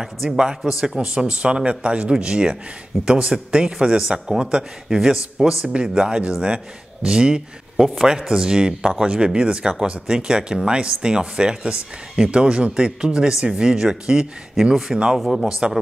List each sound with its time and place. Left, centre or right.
0.6 s speech: centre
0.9 s speech: centre
3.7 s speech: centre